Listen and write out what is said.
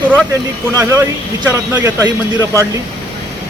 त्यांनी कोणालाही विचारात न घेता ही मंदिरं पाडली.